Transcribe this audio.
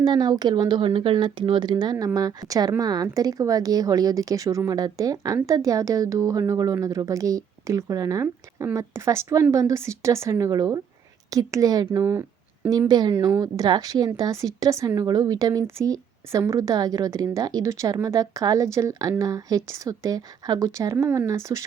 ನಾವು ಕೆಲವೊಂದು ಹಣ್ಣುಗಳನ್ನ ತಿನ್ನೋದ್ರಿಂದ ನಮ್ಮ ಚರ್ಮ ಆಂತರಿಕವಾಗಿ ಹೊಳೆಯೋದಕ್ಕೆ ಶುರು ಮಾಡುತ್ತೆ. ಅಂಥದ್ದು ಯಾವ್ದ್ಯಾವುದು ಹಣ್ಣುಗಳು ಅನ್ನೋದ್ರ ಬಗ್ಗೆ ತಿಳ್ಕೊಳ್ಳೋಣ. ಮತ್ತು ಫಸ್ಟ್ ಒನ್ ಬಂದು ಸಿಟ್ರಸ್ ಹಣ್ಣುಗಳು. ಕಿತ್ತಳೆ ಹಣ್ಣು, ನಿಂಬೆಹಣ್ಣು, ದ್ರಾಕ್ಷಿಯಂತಹ ಸಿಟ್ರಸ್ ಹಣ್ಣುಗಳು ವಿಟಮಿನ್ ಸಿ ಸಮೃದ್ಧ ಆಗಿರೋದ್ರಿಂದ ಇದು ಚರ್ಮದ ಕಾಲಜನ್ ಅನ್ನು ಹೆಚ್ಚಿಸುತ್ತೆ ಹಾಗೂ ಚರ್ಮವನ್ನು ಶುಷ್ಕ.